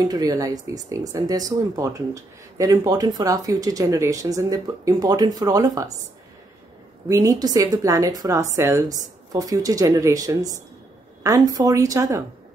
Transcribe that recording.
To realize these things, and they're so important. They're important for our future generations and they're important for all of us. We need to save the planet for ourselves, for future generations, and for each other.